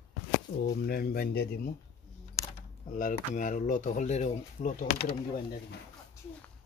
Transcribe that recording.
ও অমনে আমি বান্ধিয়া দিমু আল্লাহর হুকুমে। আর লত হলদের অমনি বান্ধিয়া দিমু।